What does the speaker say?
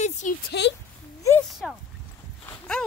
Is you take this off. Oh.